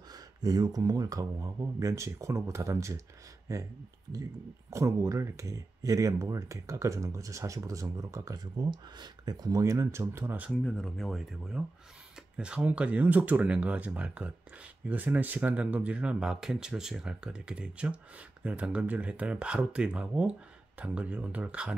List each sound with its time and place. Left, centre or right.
0.1 s speech: right
8.5 s speech: right
10.6 s speech: centre